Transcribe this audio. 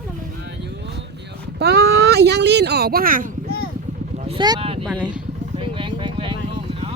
ป้าอีหยังลีนออกบ่ฮะ เซ็ตบัดนี้ แพงแวงแพงแวงลงเอา